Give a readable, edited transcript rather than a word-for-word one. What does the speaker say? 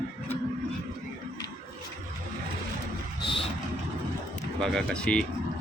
बघा कशी.